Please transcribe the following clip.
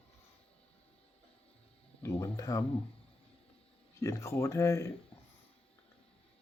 ดูมันทำ เขียนโค้ดให้